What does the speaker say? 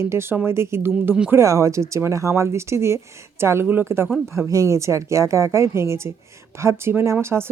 3টের সময় দেখি দুমদুম করে আওয়াজ হচ্ছে, মানে হামাল দৃষ্টি দিয়ে চালগুলোকে তখন ভেঙেছে আর কি, একা একাই ভেঙেছে। ভাবছি মানে আমার শাশুড়ি।